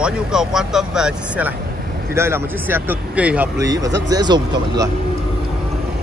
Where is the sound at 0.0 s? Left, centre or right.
Centre.